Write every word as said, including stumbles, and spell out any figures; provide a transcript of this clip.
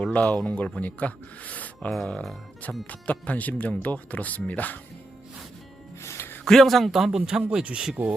올라오는 걸 보니까 아, 참 답답한 심정도 들었습니다. 그 영상도 한번 참고해 주시고.